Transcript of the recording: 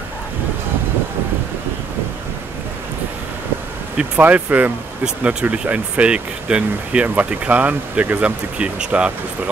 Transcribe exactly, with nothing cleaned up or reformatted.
Die Pfeife ist natürlich ein Fake, denn hier im Vatikan, der gesamte Kirchenstaat ist